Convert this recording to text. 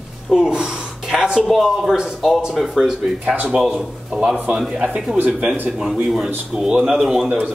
Oof. Castleball versus Ultimate Frisbee. Castleball is a lot of fun. I think it was invented when we were in school. Another one that was